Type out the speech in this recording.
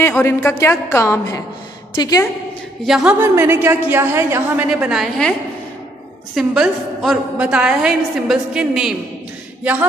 और इनका क्या काम है। ठीक है, यहाँ पर मैंने क्या किया है, यहाँ मैंने बनाए हैं सिंबल्स और बताया है इन सिंबल्स के नेम। यहाँ।